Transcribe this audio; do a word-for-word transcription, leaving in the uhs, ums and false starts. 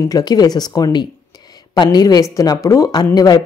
దీంట్లోకి వేసేసుకోండి. పన్నీర్ వేస్తున్నప్పుడు అన్ని వైపు.